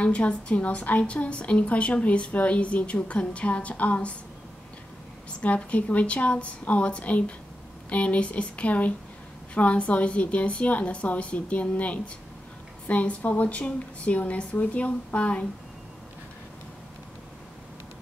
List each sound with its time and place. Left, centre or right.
0.0 s a woman's voice: left
5.4 s a woman's voice: left